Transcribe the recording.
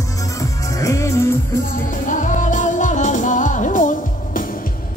In een la la la la la. Heel mooi.